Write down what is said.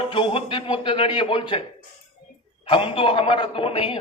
চৌহদ্দির মধ্যে দাঁড়িয়ে বলছে, হাম দো হামারা দো নেই।